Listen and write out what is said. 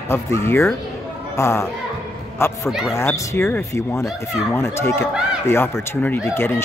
Of the year up for grabs here if you want to take the opportunity to get in.